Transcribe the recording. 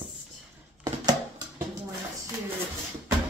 I'm going to